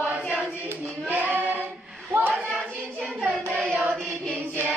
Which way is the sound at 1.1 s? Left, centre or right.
Right.